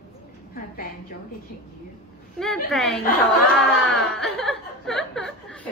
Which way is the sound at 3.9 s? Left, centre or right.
Centre.